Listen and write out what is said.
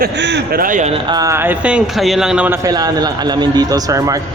Pero ayun, I think ayun lang naman ang kailangan nilang alamin dito, Sir Mark.